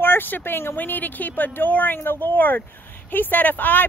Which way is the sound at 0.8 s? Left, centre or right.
Left.